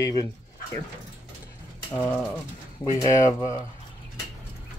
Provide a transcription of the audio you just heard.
Even we have.